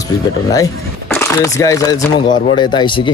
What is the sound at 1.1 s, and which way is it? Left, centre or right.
Speech, centre.